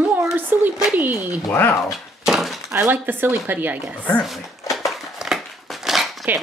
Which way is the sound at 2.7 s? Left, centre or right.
Right.